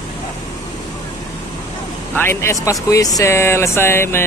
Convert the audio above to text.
ANS Paskuis selesai.